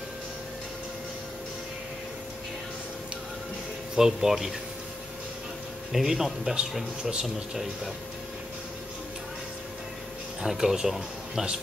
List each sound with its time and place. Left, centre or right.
3.9 s speech: centre
5.9 s speech: centre
10.4 s speech: centre